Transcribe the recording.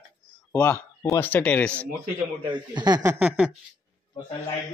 वा, मस्त टेरेस. मोठेच्या मोठ्या. लाईट.